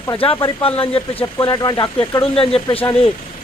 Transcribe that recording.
ప్రజా పరిపాలన అని చెప్పి చెప్పుకునేటువంటి హక్కు ఎక్కడుంది అని చెప్పేసి అని.